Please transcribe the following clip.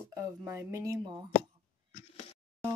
of my mini mall haul.